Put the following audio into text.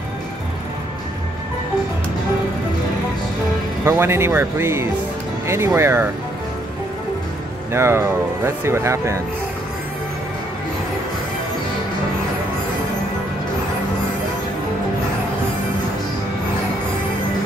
Put one anywhere, please. Anywhere. No. Let's see what happens.